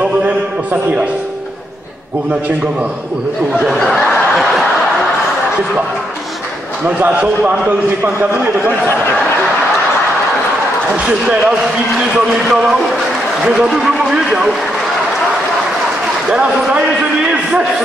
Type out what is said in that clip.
Problem ostatni raz. Główna księgowa urzędu. Szybko. No zaczął pan, to już niech pan kabluje do końca. On się teraz winny zorientował, że za dużo powiedział. Teraz udaje, że nie jest.